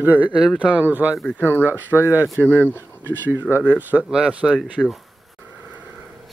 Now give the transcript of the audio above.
Every time it's like they come right straight at you, and then she's right there at last second she'll.